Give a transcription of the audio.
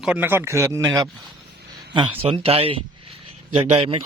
คนนครเขินนะครับ สนใจ อยากได้ไม